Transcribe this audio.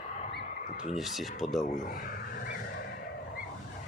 От він їх всіх подавив.